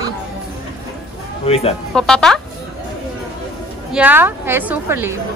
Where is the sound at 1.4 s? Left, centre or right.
Left.